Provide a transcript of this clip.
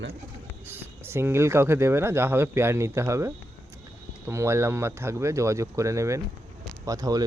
Single কাউকে দেবে না, যা হবে পেয়ার নিতে হবে। তো মোবাইল নাম্বার থাকবে, যোগাযোগ করে নেবেন, কথা বলে।